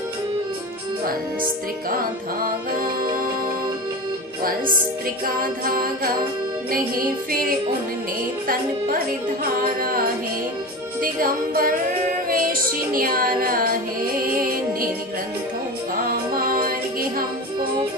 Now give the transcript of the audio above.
वस्त्र का धागा, वस्त्र का धागा नहीं फिर उनने तन पर धारा है, दिगंबर वेश न्यारा है। निर्ग्रंथों का मार्ग हमको।